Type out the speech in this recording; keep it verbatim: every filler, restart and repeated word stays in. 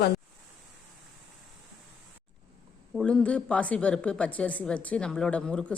உளுந்து, பாசிப்பருப்பு, பச்சரிசி வச்சு நம்மளோட முறுக்கு.